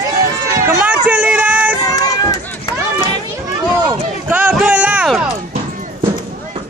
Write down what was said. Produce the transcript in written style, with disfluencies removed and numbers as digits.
Come on, cheerleaders! Go, do it loud.